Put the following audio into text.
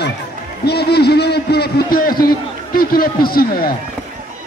Bravo, jeune homme, on peut l'applaudir, c'est toute la piscine là.